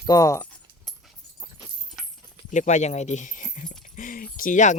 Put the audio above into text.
ก็ เรียกว่ายังไงดี ขี่ยาก